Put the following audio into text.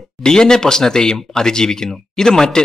DNA പ്രശ്നത്തെയും അതിജീവിക്കുന്നു. ഇത് മറ്റ്